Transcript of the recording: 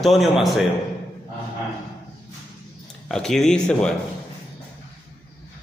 Antonio Maceo. Ajá. Aquí dice, bueno.